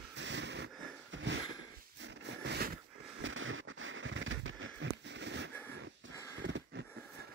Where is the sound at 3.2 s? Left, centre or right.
Right.